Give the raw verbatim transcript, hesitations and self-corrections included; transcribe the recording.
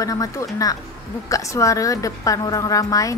Nama tu, nak buka suara depan orang ramai.